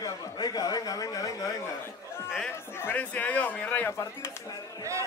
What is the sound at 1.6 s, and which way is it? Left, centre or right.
A man's voice, left.